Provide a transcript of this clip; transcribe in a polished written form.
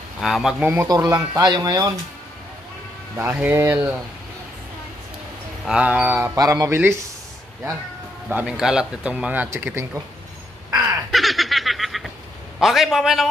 Magmumotor lang tayo ngayon dahil para mabilis. Yan, daming kalat nitong mga chikiting ko. Okay, mamaya na.